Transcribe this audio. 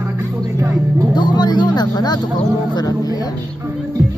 どこまでどうなんかなとか思うからね。